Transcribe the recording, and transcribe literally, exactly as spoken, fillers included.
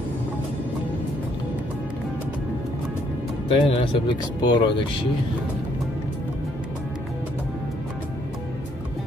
عطينا على حسب l'export وداك الشيء.